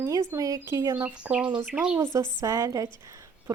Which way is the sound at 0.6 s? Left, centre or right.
Right.